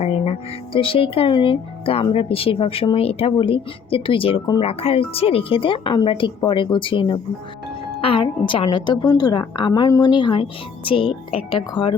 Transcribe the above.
পারে না। তো সেই কারণে তো আমরা বেশিরভাগ সময় এটা বলি যে তুই যেরকম রাখার ইচ্ছে রেখে দে, আমরা ঠিক পরে গুছিয়ে নেব। আর জানো তো বন্ধুরা, আমার মনে হয় যে একটা ঘর।